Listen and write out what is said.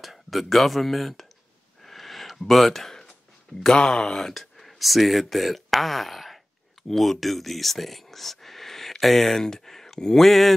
The government, but God said that I will do these things. And when